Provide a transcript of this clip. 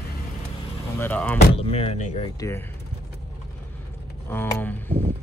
I'm gonna let our umbrella marinate right there.